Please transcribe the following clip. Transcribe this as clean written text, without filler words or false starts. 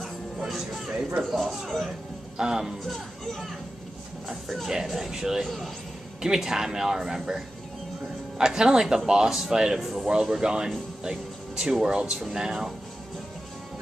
What is your favorite boss fight? I forget, actually. Give me time and I'll remember. I kind of like the boss fight of the world we're going, like, 2 worlds from now.